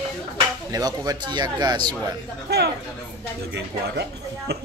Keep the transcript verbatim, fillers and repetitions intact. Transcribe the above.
Ne bakuba tear gas wano. Ngenkwata.